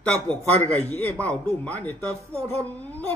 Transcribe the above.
တၢ်ပိာ်ခွါတဂၤ ယအဲၣ်ဘၣ်အီၤဒိၣ်မးန့ၣ် တသီၣ်ထီၣ်နီ